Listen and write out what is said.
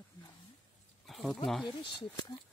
Одна. О, перещіпка.